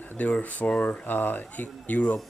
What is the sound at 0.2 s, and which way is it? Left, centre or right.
Speech, left.